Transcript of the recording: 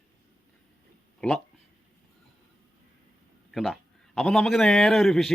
കൊള്ളാം, കണ്ട. അപ്പം നമുക്ക് നേരെ ഒരു ഫിഷിംഗ്.